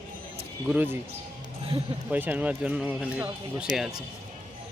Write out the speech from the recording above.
গুরুজি পয়সা নেওয়ার জন্য ওখানে বসে আছে।